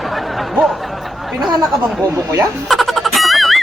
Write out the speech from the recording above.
Bo, pinanganak ka bang bobo, kuya?